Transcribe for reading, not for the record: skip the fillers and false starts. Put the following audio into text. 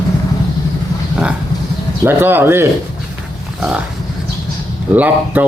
แล้วก็เลขลับเกา